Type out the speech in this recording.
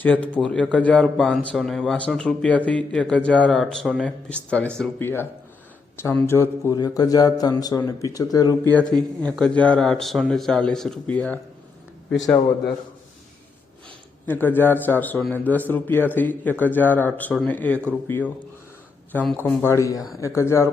જેતપુર 1562 રૂપિયાથી 1845 રૂપિયા. જામજોધપુર 1375 રૂપિયાથી 1840 રૂપિયા. વિસાવદર 1410 રૂપિયાથી 1801 રૂપિયો. જામખંભાળિયા 1000.